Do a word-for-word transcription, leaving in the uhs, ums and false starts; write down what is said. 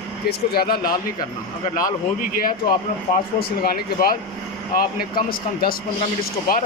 कि इसको ज़्यादा लाल नहीं करना। अगर लाल हो भी गया तो आपने फास्फोरस लगाने के बाद आपने कम से कम दस पंद्रह मिनट इसको बाहर।